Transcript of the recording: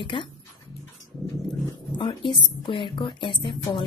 और इस स्क्वायर को ऐसे फोल्ड।